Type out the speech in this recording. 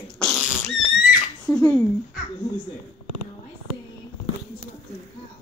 Who was there? No, I say interrupting cow.